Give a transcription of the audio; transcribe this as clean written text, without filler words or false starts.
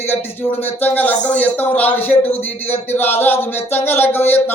గట్టి శివుడు మెత్తంగా లగ్గం ఎత్తం, రావి చెట్టుకు దీటి కట్టి రాజాజు మెత్తంగా లగ్గం ఎత్తం.